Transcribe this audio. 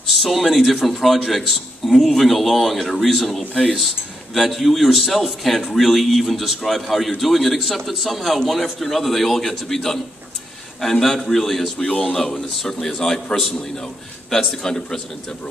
So many different projects moving along at a reasonable pace that you yourself can't really even describe how you're doing it, except that somehow, one after another, they all get to be done. And that really, as we all know, and certainly as I personally know, that's the kind of president Deborah